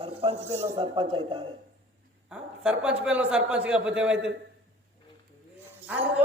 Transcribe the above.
సర్పంచ్ పిల్ల సర్పంచ్ అవుతారు. సర్పంచ్ పేర్లో సర్పంచ్ కాకపోతే ఏమవుతుంది? అని.